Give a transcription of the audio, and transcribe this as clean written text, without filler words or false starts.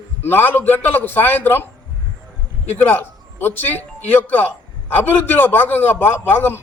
4 గంటలకు సాయంత్రం ఇక్కడ వచ్చి ఈ యొక్క అభివృద్ధిలో భాగం.